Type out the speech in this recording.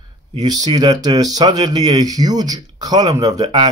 You see that suddenly a huge column of the